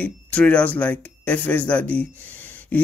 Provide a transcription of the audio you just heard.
Traders like FXDaddy. You